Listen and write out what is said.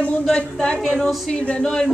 Mundo está que no sirve. No, el